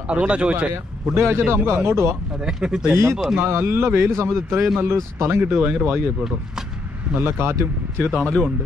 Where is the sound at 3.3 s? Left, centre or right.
Right.